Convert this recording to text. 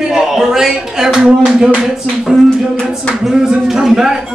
Break, everyone. Go get some food, go get some booze, and come back.